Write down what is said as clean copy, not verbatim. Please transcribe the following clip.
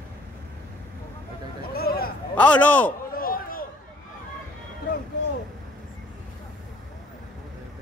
¡Paolo!